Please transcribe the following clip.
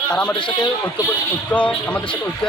তারা আমাদের সাথে ঐক্য।